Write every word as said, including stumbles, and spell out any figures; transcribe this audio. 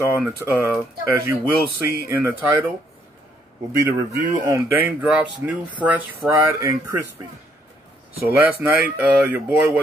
Saw in the, uh, as you will see in the title, will be the review on Daymdrop's new Fresh Fried and Crispy. So last night, uh, your boy was.